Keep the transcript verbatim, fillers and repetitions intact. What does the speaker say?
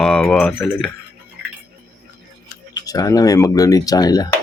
Kawawa talaga. Sana may mag-donate sa kanila.